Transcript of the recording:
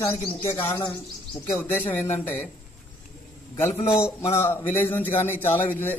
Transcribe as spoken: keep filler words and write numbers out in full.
దానికి ముఖ్య కారణం, ముఖ్య ఉద్దేశం ఏంటంటే, గల్ఫ్లో మన విలేజ్ నుంచి కానీ చాలా.